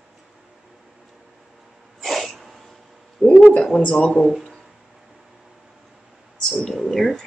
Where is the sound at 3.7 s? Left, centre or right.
Left.